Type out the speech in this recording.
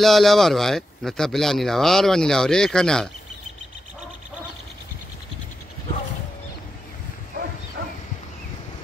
Pelada la barba, ¿eh? No está pelada ni la barba, ni la oreja, nada.